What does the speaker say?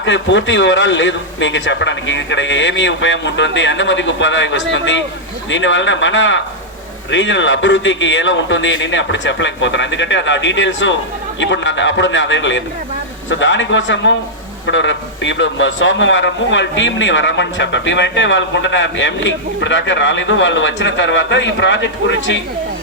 పూర్తి వివరాలు లేదు మీకు చెప్పడానికి. ఇక్కడ ఏమి ఉపయోగం ఉంటుంది, ఎంతమందికి ఉపాధి వస్తుంది, దీనివలన మన రీజనల్ అభివృద్ధికి ఎలా ఉంటుంది అని నేను అప్పుడు చెప్పలేకపోతున్నాను. ఎందుకంటే అది ఆ డీటెయిల్స్ ఇప్పుడు అప్పుడు నా దగ్గర లేదు. సో దానికోసము ఇప్పుడు సోమవారము వాళ్ళ టీంని రమ్మని చెప్పారు. టీం అంటే వాళ్ళకు ఉంటున్న ఎండి ఇప్పుడు దాకా రాలేదు. వాళ్ళు వచ్చిన తర్వాత ఈ ప్రాజెక్ట్ గురించి.